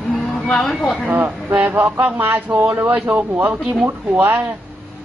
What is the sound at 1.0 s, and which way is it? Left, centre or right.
Speech, right.